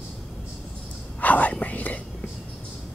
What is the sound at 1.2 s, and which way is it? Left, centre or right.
Whispering, left.